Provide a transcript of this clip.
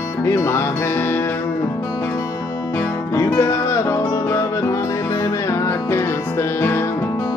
in my hand. You got all the loving, honey, baby, I can't stand.